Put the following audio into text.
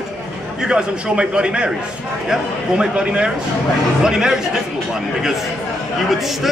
You guys, I'm sure, make Bloody Marys. Yeah? All make Bloody Marys? Bloody Mary's a difficult one because you would stir